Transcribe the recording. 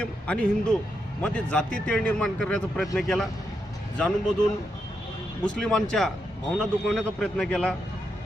आणि हिंदूमध्ये जाती तेढ निर्माण करण्याचा प्रयत्न केला, जाणूनबुजून मुस्लिमांच्या भावना दुखवण्याचा प्रयत्न केला.